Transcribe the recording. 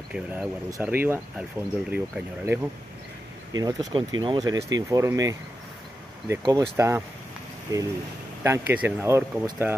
Quebrada Guarusa arriba, al fondo el río Cañaveralejo. Y nosotros continuamos en este informe de cómo está el tanque desalinador, cómo está